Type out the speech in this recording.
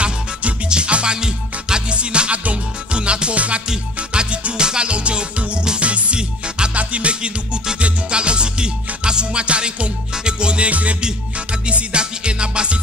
Di bigi abani, a disi na a don fu na tokati. A di Dyuka law tye furu fisi. A dati meki luku tide Dyuka law siki. A suma tyari en kon, e go na en grebi. A disi dati en na basi.